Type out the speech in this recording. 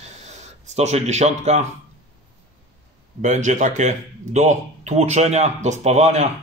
160 będzie takie do tłuczenia, do spawania.